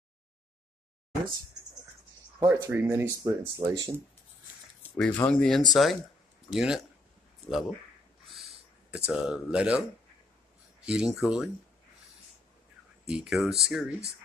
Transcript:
Part 3 mini split installation. We've hung the inside unit level. It's a Letto heating cooling Eco Series.